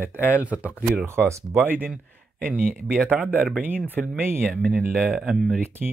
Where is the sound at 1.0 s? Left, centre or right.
Right.